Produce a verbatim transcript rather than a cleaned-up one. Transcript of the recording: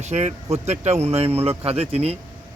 দেশের প্রত্যেকটা উন্নয়নমূলক কাজে তিনি।